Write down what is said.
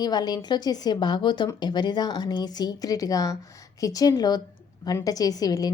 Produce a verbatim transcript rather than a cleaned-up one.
వాళ్ళ ఇంట్లో చేసే భాగోతం ఎవరిదా అని సీక్రెట్గా కిచెన్లో వంట చేసి వెళ్ళిన.